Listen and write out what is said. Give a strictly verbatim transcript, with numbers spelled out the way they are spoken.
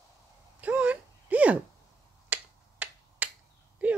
Come on, Leo. Leo.